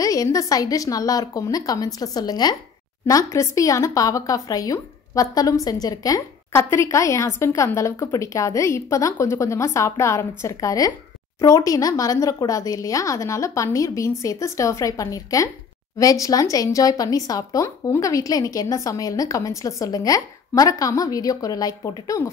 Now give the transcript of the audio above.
எந்த side dish நல்லா இருக்கும்னு கமெண்ட்ஸில் சொல்லுங்கள். நான் கிறிஸ்பியான பாவக்காய் ஃப்ரையும் வத்தலும் செஞ்சுருக்கேன். கத்திரிக்காய் என் ஹஸ்பண்ட்க்கு அந்தளவுக்கு பிடிக்காது. இப்போ தான் கொஞ்சம் கொஞ்சமாக சாப்பிட ஆரம்பிச்சிருக்காரு. ப்ரோட்டீனை மறந்துடக்கூடாது இல்லையா, அதனால் பன்னீர் பீன்ஸ் சேர்த்து ஸ்டர் ஃப்ரை பண்ணியிருக்கேன். Veg lunch enjoy பண்ணி சாப்பிட்டோம். உங்கள் வீட்டில் இன்றைக்கி என்ன சமையல்னு கமெண்ட்ஸில் சொல்லுங்கள். மறக்காமல் வீடியோக்கு ஒரு லைக் போட்டுட்டு உங்கள்